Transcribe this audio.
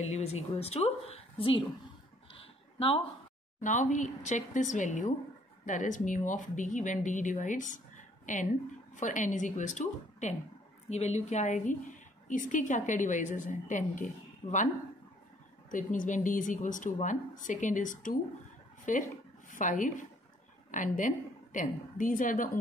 Value is equals to 0. Now we check this value, that is mu of d when d divides n for n is equals to 10. ये value क्या आएगी? इसके क्या क्या divisors हैं 10 के? 1, तो it means when d is equals to 1, second is 2, फिर 5 and then 10. These are the